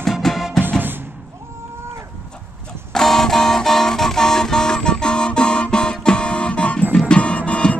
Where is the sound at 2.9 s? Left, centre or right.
Centre; by 7.7 s left.